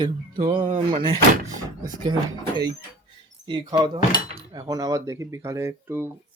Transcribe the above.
তো মানে আজকে এই খাওয়া দাওয়া। এখন আবার দেখি বিকালে একটু।